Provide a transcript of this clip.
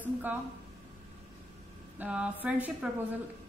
का friendship proposal.